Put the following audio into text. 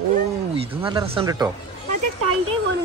ഓ, ഇത് നല്ല രസമുണ്ട് കേട്ടോ.